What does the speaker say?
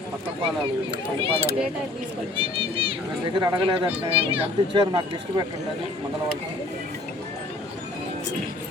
కొత్త పాలాలు, పల్లిపాలాలు మీ దగ్గర అడగలేదంటే మీకు ఎంత ఇచ్చారు? నాకు లిస్ట్ పెట్టండి. అది మండలం.